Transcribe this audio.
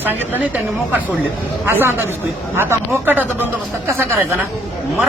सांगितलं नाही, त्यांनी मोकाट सोडले असा अंदाज दिसतोय. आता मोकाटाचा बंदोबस्त कसा करायचा ना?